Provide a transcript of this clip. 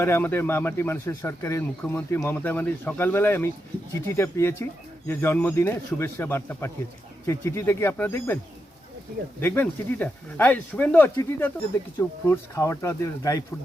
আমাদের মামাটি মানুষের সরকারের মুখ্যমন্ত্রী মমতা ব্যানার্জি সকালবেলায় আমি চিঠিটা পেয়েছি যে জন্মদিনে শুভেচ্ছা বার্তা পাঠিয়েছে। সেই চিঠিটা কি আপনারা দেখবেন? দেখবেন চিঠিটা? এই শুভেন্দু, চিঠিটা তো যদি কিছু ফ্রুটস খাওয়াটা, ড্রাই ফ্রুট।